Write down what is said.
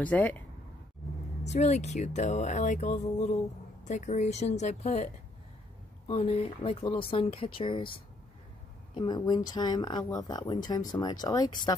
It. It's really cute though. I like all the little decorations I put on it, like little sun catchers and my wind chime. I love that wind chime so much. I like stuff.